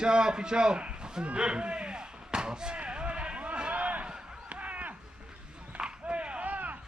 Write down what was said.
피아웃, 피아웃. 알았어.